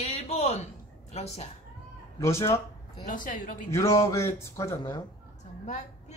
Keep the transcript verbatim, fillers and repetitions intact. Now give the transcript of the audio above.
일본, 러시아. 러시아? 러시아 유럽인. 유럽에 속하지 않나요? 정말?